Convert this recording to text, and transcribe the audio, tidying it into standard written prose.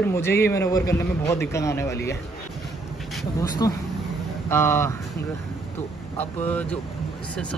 मुझे ही मैनूवर करने में बहुत दिक्कत आने वाली है। तो दोस्तों तो अब जो इससे।